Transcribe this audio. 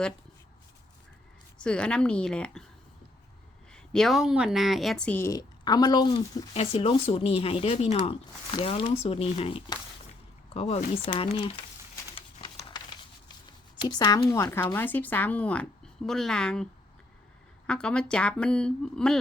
ด ซื้อเอาน้ำนี้แหละ เดี๋ยวงวดหน้าแอดสิเอามาลงแอดสิลงสูตรนี้ให้เด้อพี่น้อง เดี๋ยวลงสูตรนี้ให้ ขอบอกอีสานเนี่ย13งวดเขามา13งวด บนราง เขาก็มาจับมัน